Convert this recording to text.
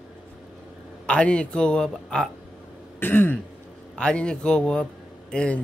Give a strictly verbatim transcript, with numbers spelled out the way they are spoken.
I didn't grow up. I, I didn't grow up in.